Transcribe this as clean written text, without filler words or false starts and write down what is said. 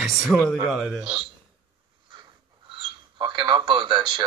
I swear to God I did. Fucking upload that shit.